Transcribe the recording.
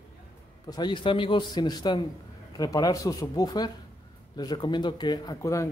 Pues ahí está, amigos. Si necesitan reparar su subwoofer, les recomiendo que acudan.